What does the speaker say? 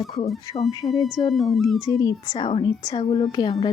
দেখো, সংসারের জন্য নিজের ইচ্ছা অনিচ্ছাগুলোকে আমরা।